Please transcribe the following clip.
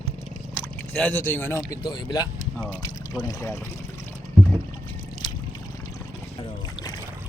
Sarado to yung ano, pinto, yung bila. Oo, kunin siya. Ano?